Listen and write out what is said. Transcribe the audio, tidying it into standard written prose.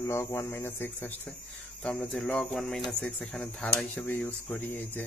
Log 1 minus x আসছে। তো আমরা যে log 1 minus x এখানে ধারা হিসেবে ইউজ করি, এই যে।